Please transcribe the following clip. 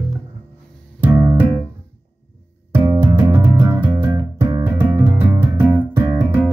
(no speech)